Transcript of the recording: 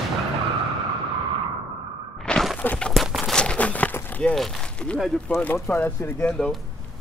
Yeah, you had your fun. Don't try that shit again, though.